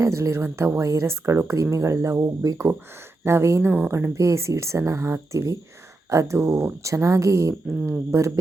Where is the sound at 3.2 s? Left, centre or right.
Right.